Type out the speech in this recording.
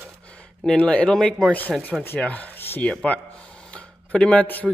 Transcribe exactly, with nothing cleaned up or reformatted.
And then like, it'll make more sense once you see it, but pretty much we